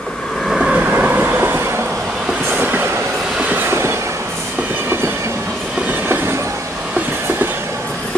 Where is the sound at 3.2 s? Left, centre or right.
Centre.